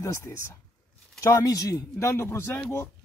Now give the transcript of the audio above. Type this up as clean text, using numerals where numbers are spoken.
Stessa. Ciao amici, intanto proseguo.